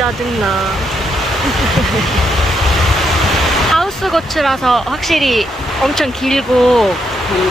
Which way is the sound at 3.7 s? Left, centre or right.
Centre.